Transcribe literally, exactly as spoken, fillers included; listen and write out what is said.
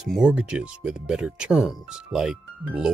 Mortgages with better terms, like low.